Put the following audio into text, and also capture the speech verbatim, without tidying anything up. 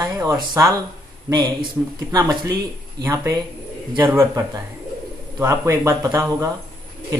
है और साल में इस कितना मछली यहाँ पे ज़रूरत पड़ता है। तो आपको एक बात पता होगा कि।